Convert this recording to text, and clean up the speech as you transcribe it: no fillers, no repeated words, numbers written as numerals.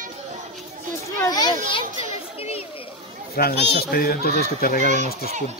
Fran, les has pedido entonces que te regalen los 3 puntos.